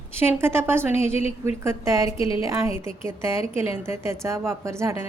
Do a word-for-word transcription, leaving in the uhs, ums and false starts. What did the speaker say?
शेणखतापासून हे जे लिक्विड खत तयार केलेले आहे ते तयार केल्यानंतर त्याचा वापर झाडांना.